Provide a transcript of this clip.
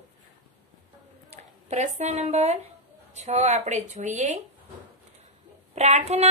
પ્રશ્ન નંબર 6 આપણે જોઈએ. પ્રાર્થના.